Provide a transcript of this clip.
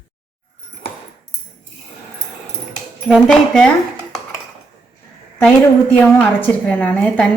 வெந்தயத்தை தயிரை ஊற்றியாகவும் அரைச்சிருக்கிறேன் நான்.